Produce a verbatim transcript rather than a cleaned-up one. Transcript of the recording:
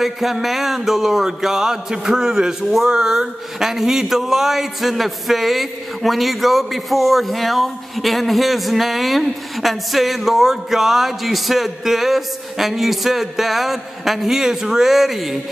To command the Lord God to prove His word, and He delights in the faith when you go before Him in His name and say, Lord God, you said this and you said that, and He is ready.